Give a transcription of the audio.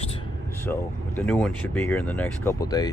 So the new one should be here in the next couple days.